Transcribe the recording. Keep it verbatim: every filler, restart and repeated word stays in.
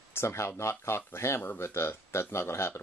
Somehow not cocked the hammer, but uh, that's not gonna happen.